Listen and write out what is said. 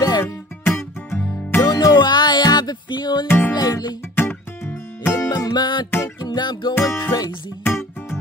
Don't know why I've been feeling this lately. In my mind thinking I'm going crazy.